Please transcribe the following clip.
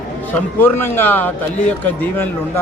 సంపూర్ణంగా ఆ తల్లి యొక్క దీవెనలు ఉండాలి.